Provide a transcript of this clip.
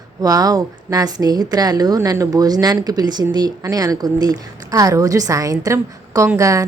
Wow, నా స్నేహితురాలు నన్ను భోజనానికి పిలిచింది అని అనుకుంది. ఆ రోజు సాయంత్రం కొంగ.